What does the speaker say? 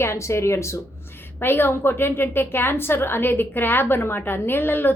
Cancerians. పైగా ఇంకోటి ఏంటంటే క్యాన్సర్ అనేది క్రాబ్ అనమాట. నీళ్ళల్లో.